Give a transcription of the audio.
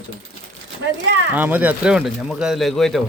ആ മതി, അത്രേ ഉണ്ട്. നമുക്കത് ലഘുവായിട്ടാ.